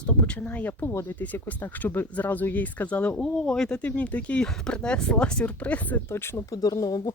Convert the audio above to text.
Починає поводитись якось так, щоб зразу їй сказали: "Ой, та ти мені такий принесла сюрпризи, точно по-дурному".